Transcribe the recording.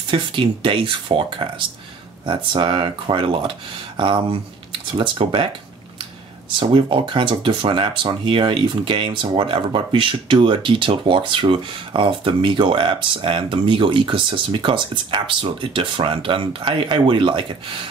15 days forecast. That's quite a lot. So let's go back. So we have all kinds of different apps on here, even games and whatever, but we should do a detailed walkthrough of the MeeGo apps and the MeeGo ecosystem because it's absolutely different and I really like it.